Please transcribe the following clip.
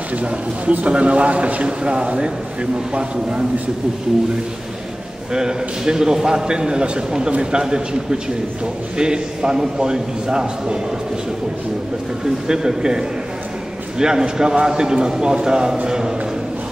Esatto, tutta la navata centrale erano quattro grandi sepolture. Vengono fatte nella seconda metà del Cinquecento e fanno un po' il disastro queste sepolture, queste cripte, perché le hanno scavate di una quota.